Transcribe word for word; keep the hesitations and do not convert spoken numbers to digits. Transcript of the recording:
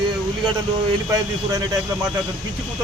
ఉల్లిగడ్డలు ఎల్లిపాయలు తీసుకురు అనే టైప్లో మాట్లాడతాడు. పిచ్చి కూతలు.